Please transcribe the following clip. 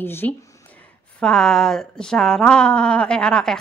فجا رائع رائع.